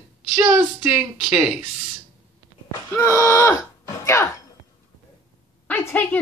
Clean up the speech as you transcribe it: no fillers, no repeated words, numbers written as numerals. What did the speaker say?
Just in case. I take it.